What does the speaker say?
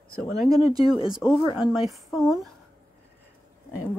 So what I'm going to do is over on my phone, I am